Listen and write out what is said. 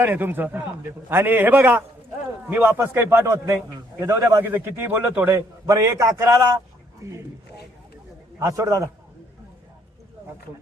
आहे तुमचं. आणि हे बघा, मी वापस काही पाठवत नाही. ते जाऊ द्या, बाकीचं किती बोललो थोडे. बरं, 1.11ला हा सोड दादा.